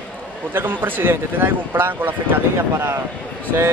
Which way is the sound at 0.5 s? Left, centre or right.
Right.